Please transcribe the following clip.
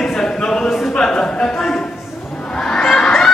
На велосипедах катаєтесь?